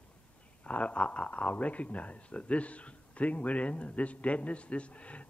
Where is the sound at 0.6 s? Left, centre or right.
Left.